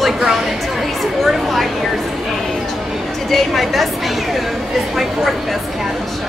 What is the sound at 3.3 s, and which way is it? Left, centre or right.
Speech, centre.